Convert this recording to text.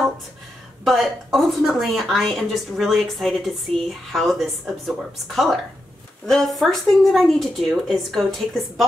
But ultimately, I am just really excited to see how this absorbs color. The first thing that I need to do is go take this